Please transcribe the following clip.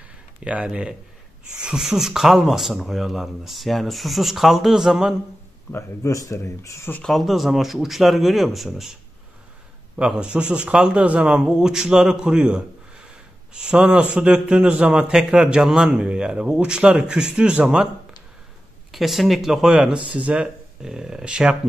Yani susuz kalmasın hoyalarınız. Yani susuz kaldığı zaman, bakın göstereyim. Susuz kaldığı zaman şu uçları görüyor musunuz? Bakın susuz kaldığı zaman bu uçları kuruyor. Sonra su döktüğünüz zaman tekrar canlanmıyor yani. Bu uçları küstüğü zaman kesinlikle hoyanız size şey yapmıyor.